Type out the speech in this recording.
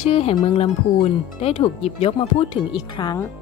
ชื่อแห่งเมืองลำพูนได้ถูกหยิบยกมาพูดถึงอีกครั้ง